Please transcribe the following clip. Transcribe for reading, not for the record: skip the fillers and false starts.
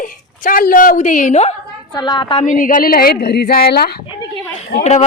चाललो, उद्या येईन हो. चला, आता आम्ही निघालेलो आहेत घरी जायला. इकडे.